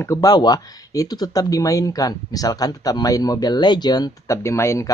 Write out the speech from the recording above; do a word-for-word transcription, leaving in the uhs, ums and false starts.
Ke bawah itu tetap dimainkan. Misalkan tetap main Mobile Legend, tetap dimainkan.